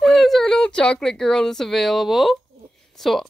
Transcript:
There's our little chocolate girl that's available. So